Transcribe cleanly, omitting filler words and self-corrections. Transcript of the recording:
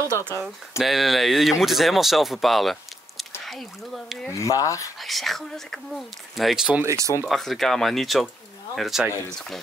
Wil dat ook. Nee, nee, nee. Je moet het helemaal zelf bepalen. Hij wil dat weer. Maar... Hij zegt gewoon dat ik het moet. Nee, ik stond achter de camera niet zo. Nee, dat zei ik niet.